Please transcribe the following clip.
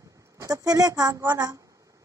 To pele kha gora.